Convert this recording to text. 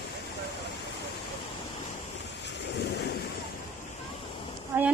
Ayan.